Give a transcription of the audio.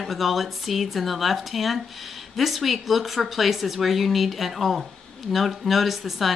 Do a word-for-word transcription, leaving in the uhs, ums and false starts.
With all its seeds in the left hand. This week, look for places where you need, and oh, no, notice the sun.